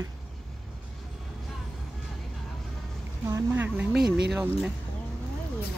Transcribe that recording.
ร้อนมากเลยไม่เห็นมีลมเลย โอ้ย